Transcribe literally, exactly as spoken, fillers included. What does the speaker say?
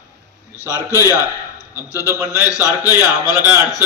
सारखं या. आमचं तर म्हणणं आहे, सारखं या, आम्हाला काय अडचण.